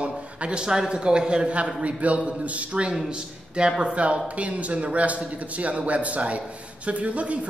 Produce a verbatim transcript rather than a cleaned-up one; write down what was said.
I decided to go ahead and have it rebuilt with new strings, damper felt, pins, and the rest that you can see on the website. So if you're looking for